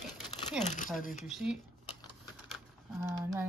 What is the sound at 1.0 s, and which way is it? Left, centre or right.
Speech, left.